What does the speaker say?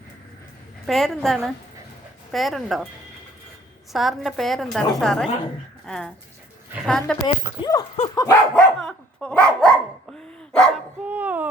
പേരെന്താണ്? പേരുണ്ടോ സാറിന്റെ? പേരെന്താണ് സാറേ? ആ, സാറിന്റെ പേര്? അയ്യോ. അപ്പോ. അപ്പോ.